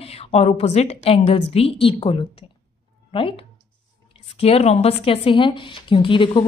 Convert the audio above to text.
और opposite angles भी equal होते हैं, right. Square rhombus कैसे है? क्योंकि देखो।